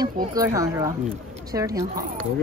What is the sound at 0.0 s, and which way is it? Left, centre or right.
Speech, centre.